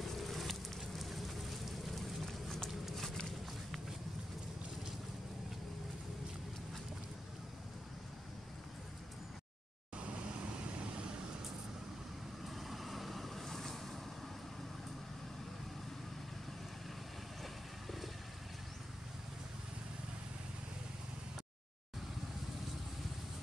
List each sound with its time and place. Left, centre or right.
0.0 s a sound: centre
2.2 s run: centre
9.9 s vehicle: right
12.4 s vehicle: centre